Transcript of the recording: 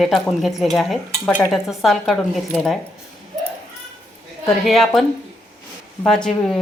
टाकून घेतलेले आहेत. बटाट्याचं साल काढून घेतलेलं आहे. तर हे आपण भाजी.